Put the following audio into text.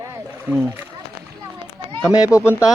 Kami ay pupunta.